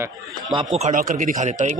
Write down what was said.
मैं आपको खड़ा करके दिखा देता हूँ।